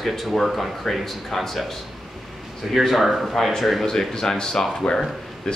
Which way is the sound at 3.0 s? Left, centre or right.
Centre.